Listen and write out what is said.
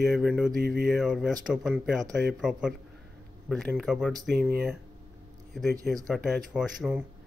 है, विंडो दी हुई है और वेस्ट ओपन पे आता है ये proper. Built in cupboards दी हुई हैं। ये देखिए इसका अटैच वॉशरूम।